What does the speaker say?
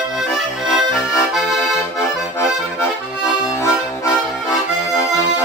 (no speech)